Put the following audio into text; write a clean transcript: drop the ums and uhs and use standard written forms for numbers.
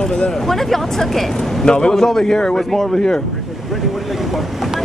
One of you all took it. No, it was over here. It was more over here. Brittany, what are you looking for?